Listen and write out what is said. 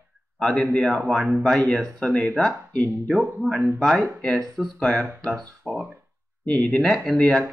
ആദ്യം എന്ത് ചെയ്യുക? One by S എന്ന് എഴുതുക, into one by s square plus four. ഇനി ഇതിനെ എന്ത് ചെയ്യുക?